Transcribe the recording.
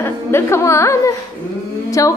Đức, come on. Châu.